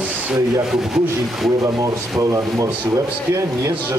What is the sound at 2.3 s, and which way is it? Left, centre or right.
Speech, right.